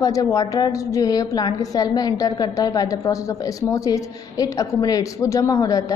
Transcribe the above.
जब वाटर जो है प्लांट के सेल में एंटर करता है by the process of osmosis, it accumulates, वो जमा हो जाता है।